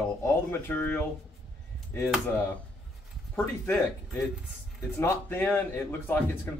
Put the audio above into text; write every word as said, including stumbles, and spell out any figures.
All the material is uh, pretty thick. It's, it's not thin. It looks like it's gonna